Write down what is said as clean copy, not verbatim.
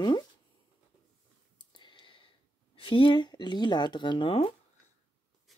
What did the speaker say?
Viel Lila drinne.